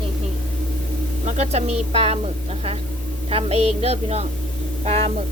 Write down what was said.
นี่ มันก็จะมีปลาหมึกนะคะ ทำเองเด้อพี่น้อง ปลาหมึก